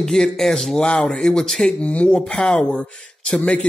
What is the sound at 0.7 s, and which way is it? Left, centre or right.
Speech, centre.